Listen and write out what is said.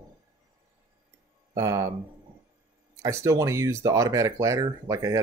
I still want to use the automatic ladder like I had